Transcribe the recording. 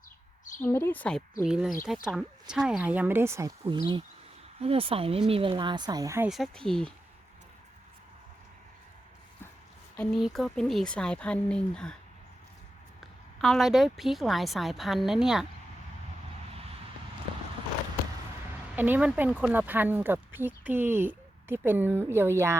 ยังไม่ได้ใส่ปุ๋ยเลย ถ้าจำใช่ค่ะยังไม่ได้ใส่ปุ๋ยนี่ น่าจะใส่ไม่มีเวลาใส่ให้สักที อันนี้ก็เป็นอีกสายพันธุ์หนึ่งค่ะ เอาอะไรได้พริกหลายสายพันธุ์นะเนี่ย อันนี้มันเป็นคนละพันธุ์กับพริกที่เป็นยาวๆ